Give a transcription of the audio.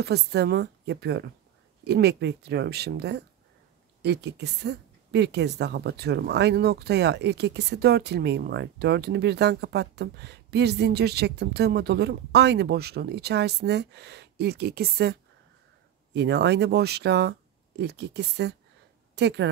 Fıstığımı yapıyorum. İlmek biriktiriyorum şimdi. İlk ikisi, bir kez daha batıyorum aynı noktaya. İlk ikisi, 4 ilmeğim var. Dördünü birden kapattım. Bir zincir çektim, tığıma doluyorum. Aynı boşluğun içerisine ilk ikisi, yine aynı boşluğa ilk ikisi, tekrar.